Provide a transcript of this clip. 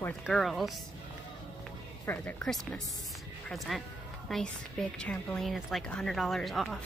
For the girls, for their Christmas present. Nice big trampoline. It's like $100 off.